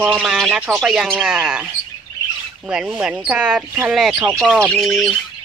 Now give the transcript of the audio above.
พอมานะเขาก็ยัง เหมือนขั้นแรกเขาก็มี